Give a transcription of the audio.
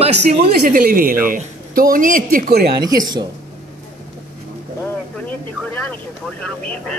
Ma se voi siete le vele, Tonietti e coreani, che so? Tonietti e coreani che fossero birre.